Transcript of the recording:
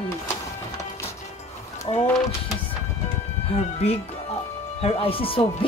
Oh, her eyes is so big.